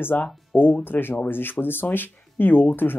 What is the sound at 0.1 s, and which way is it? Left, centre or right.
Speech, left.